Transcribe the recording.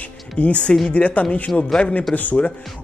e inserir diretamente no drive da impressora.